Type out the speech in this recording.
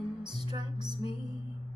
Strikes me.